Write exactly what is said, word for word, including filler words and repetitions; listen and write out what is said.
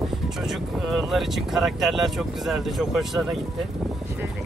Çocuklar için karakterler çok güzeldi. Çok hoşlarına gitti. Şöyle.